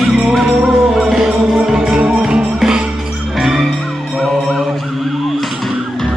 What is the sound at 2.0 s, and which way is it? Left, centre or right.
Music, centre.